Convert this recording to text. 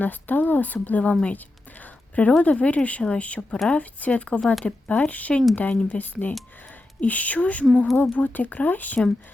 Настала особлива мить. Природа вирішила, що пора відсвяткувати перший день весни. І що ж могло бути кращим?